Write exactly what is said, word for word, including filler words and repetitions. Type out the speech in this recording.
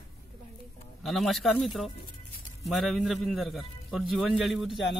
नमस्कार मित्रों, मैं रविंद्र पिंजरकर और जीवन जड़ी बूटी चैनल।